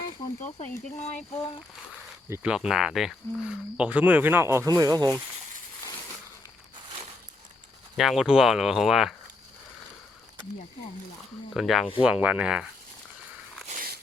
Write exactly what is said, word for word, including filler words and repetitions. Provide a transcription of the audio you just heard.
ฝนตกใส่อีกจักหน่อยโป่ง อีกรอบหน้าเด้ อืม ออกสมือพี่น้องออกสมือครับผม ยางบ่ทั่วเหรอผมว่า เหยียบท่วมหลัง ต้นยางกว้างวันนะฮะ